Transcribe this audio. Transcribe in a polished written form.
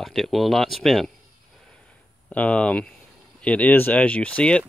It will not spin. It is as you see it.